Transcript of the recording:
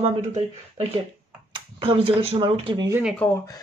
Mamy tutaj takie prowizoryczne, malutkie więzienie koło.